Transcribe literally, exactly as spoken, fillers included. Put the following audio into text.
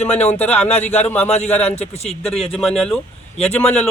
యాజమాన్యం ఉంటారు. అన్నాజీ గారు, మామాజీ గారు అని చెప్పేసి ఇద్దరు యజమాన్యాలు యజమాన్యాలు.